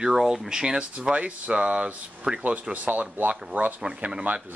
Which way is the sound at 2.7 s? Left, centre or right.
Right.